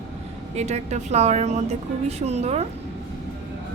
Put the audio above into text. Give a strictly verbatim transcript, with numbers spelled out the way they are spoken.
এটা একটা ফ্লাওয়ারের মধ্যে খুবই সুন্দর।